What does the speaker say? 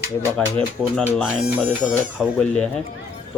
हे बघा, हे पूर्ण लाईनमध्ये सगळे खाऊ गल्ली आहे.